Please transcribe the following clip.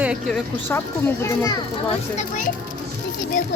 Яку шапку ми будемо купувати. Такой ты себе.